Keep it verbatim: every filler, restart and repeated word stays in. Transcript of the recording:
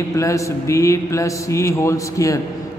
Plus B plus C whole square.